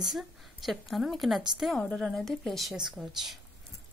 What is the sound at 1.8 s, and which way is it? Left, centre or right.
A woman's voice, centre.